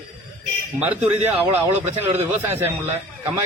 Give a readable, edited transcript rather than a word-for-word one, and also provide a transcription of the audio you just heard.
மருத்துவ ரீதியாக அவ்வளோ பிரச்சனை வருது. விவசாயம் செய்ய முடியல. கம்மாய்.